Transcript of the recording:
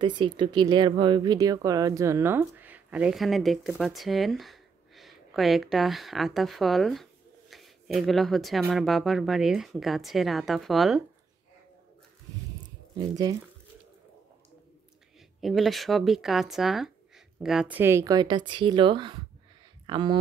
একটু ক্লিয়ারভাবে ভিডিও করার জন্য। আর এখানে দেখতে পাচ্ছেন কয়েকটা আতা ফল, এগুলো হচ্ছে আমার বাবার বাড়ির গাছের আতা ফল। এই যে এগুলো সবই কাঁচা, গাছে এই কয়টা ছিল, আম্মু।